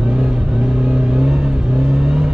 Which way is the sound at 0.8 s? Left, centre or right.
Right.